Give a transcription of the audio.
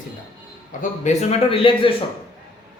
না, অর্থাৎ vasomotor relaxation.